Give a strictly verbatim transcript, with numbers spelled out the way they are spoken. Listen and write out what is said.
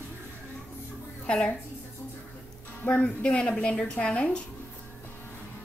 Hello. We're doing a blender challenge.